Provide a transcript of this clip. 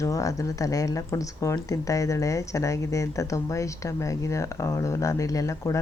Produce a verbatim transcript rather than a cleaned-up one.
ಅದನ್ನು ತಲೆಯೆಲ್ಲ ಕುಣಿಸ್ಕೊಂಡು ತಿಂತಾ ಇದ್ದಾಳೆ, ಚೆನ್ನಾಗಿದೆ ಅಂತ. ತುಂಬ ಇಷ್ಟ ಮ್ಯಾಗಿನ ಅವಳು. ನಾನು ಇಲ್ಲೆಲ್ಲ ಕೂಡ.